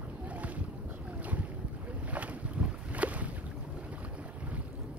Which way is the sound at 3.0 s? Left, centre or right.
Right.